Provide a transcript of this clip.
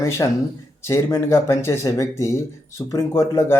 Commission చైర్మన్గా పనిచేసే వ్యక్తి సుప్రీంకోర్టులో.